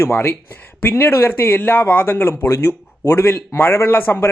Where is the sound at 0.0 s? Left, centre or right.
Left.